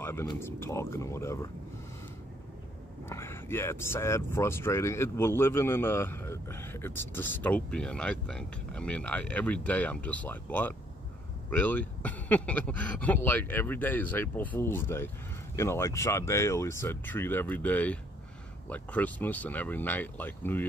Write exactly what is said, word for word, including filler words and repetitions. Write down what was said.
Driving and some talking and whatever. Yeah, it's sad, frustrating. It, we're living in a, it's dystopian, I think. I mean, I every day I'm just like, what? Really? Like, every day is April Fool's Day. You know, like Sade always said, treat every day like Christmas and every night like New Year's.